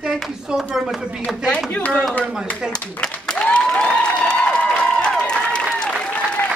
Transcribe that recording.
Thank you so very much for being here. Thank you very, very much. Thank you.